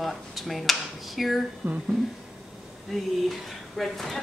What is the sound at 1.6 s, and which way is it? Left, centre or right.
Speech, right.